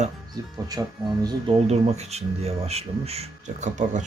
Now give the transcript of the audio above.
Zippo çakmağınızı doldurmak için diye başlamış. İşte kapak.